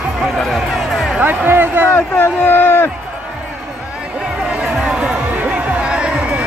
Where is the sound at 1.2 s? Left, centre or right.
Right.